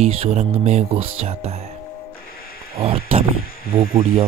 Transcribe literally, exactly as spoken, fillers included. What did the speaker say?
सुरंग में घुस जाता है और तभी वो गुड़िया।